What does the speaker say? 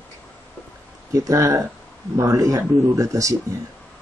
Kita mau lihat dulu datasheetnya.